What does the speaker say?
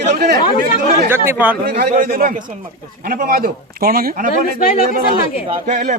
જગની phone. આના પર માદો. કોણ માંગે? આના પર. એટલે.